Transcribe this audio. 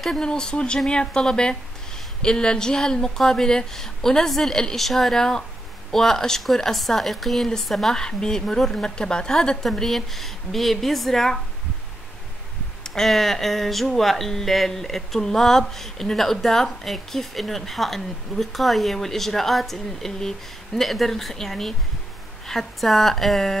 من وصول جميع الطلبة إلى الجهة المقابلة، أنزل الإشارة وأشكر السائقين للسماح بمرور المركبات. هذا التمرين بيزرع جوا الطلاب انه لقدام كيف انه الوقاية والإجراءات اللي نقدر يعني حتى.